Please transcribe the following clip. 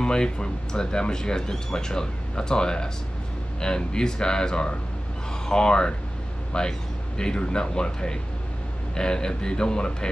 Money for the damage you guys did to my trailer. That's all I ask. And these guys are hard. Like, they do not want to pay. And if they don't want to pay,